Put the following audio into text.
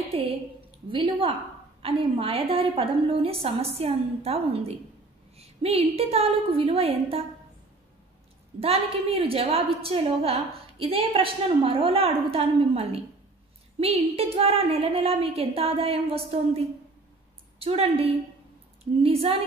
అయితే విలువ అనే మాయదారి పదంలోనే సమస్య అంతా ఉంది. మీ ఇంటి తాలూకు విలువ ఎంత? దానికి మీరు జవాబిచ్చేలోగా ఇదే ప్రశ్నను మరోలా అడుగుతాను మిమ్మల్ని. మీ ఇంటి ద్వారా నెల నెలా మీకు ఎంత ఆదాయం వస్తుంది? చూడండి, నిజానికి.